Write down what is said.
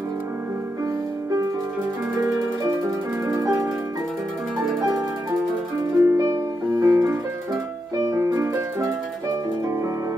(no speech)